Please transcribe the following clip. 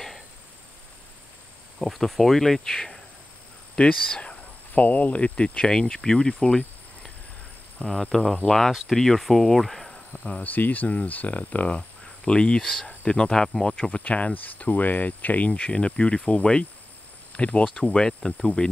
Of the foliage this fall, it did change beautifully. The last 3 or 4 seasons, the leaves did not have much of a chance to change in a beautiful way. It was too wet and too windy.